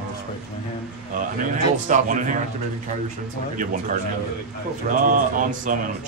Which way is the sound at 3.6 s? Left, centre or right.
Right.